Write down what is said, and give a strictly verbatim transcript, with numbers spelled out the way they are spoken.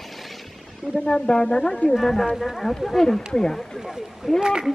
ビブナンバーななじゅうなな、松堀福也、慶応。